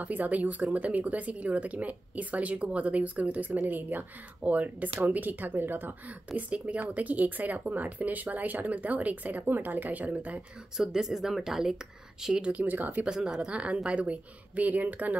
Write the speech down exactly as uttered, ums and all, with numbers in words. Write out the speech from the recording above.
काफ़ी ज़्यादा यूज़ करूँ। मतलब मेरे को तो ऐसे फील हो रहा था कि मैं इस वाले शेड को बहुत ज़्यादा यूज़ करूँगी, तो इसलिए मैंने ले लिया और डिस्काउंट भी ठीक ठाक मिल रहा था। तो इस स्टिक में क्या होता है कि एक साइड आपको मैट फिनिश वाला आई शेडो मिलता है और एक साइड आपको metallic eye shadow मिलता है। So this is the metallic shade जो कि मुझे काफ़ी पसंद आ रहा था। And by the way, variant का।